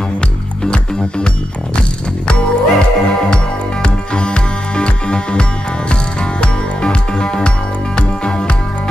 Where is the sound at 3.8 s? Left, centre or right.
Left.